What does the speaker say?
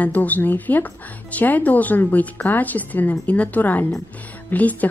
Должный эффект, чай должен быть качественным и натуральным. В листьях